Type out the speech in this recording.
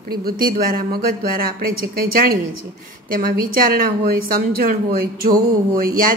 આપણી બુદ્ધિ દ્વારા, મગજ દ્વારા આપણે જે કંઈ જાણીએ છીએ તેમાં વિચારણા હોય, સમજણ હોય, જોવું હોય, યાદ.